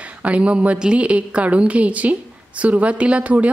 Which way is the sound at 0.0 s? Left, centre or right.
Right.